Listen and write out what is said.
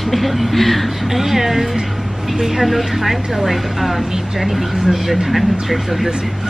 And we had no time to like meet Jennie because of the time constraints of this.